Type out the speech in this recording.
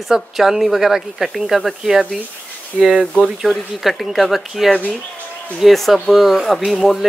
सब चांदनी वगैरह की कटिंग कर रखी है अभी, ये गोरी चोरी की कटिंग कर रखी है अभी, ये सब अभी मोहल्ले।